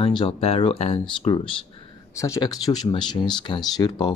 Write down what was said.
Kinds of barrel and screws. Such extrusion machines can suitable.